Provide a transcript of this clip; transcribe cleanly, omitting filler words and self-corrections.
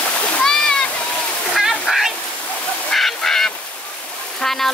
คานเอา